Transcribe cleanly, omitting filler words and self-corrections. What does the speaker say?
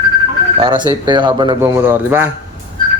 Para safe kayo habang nagmamotor, di ba?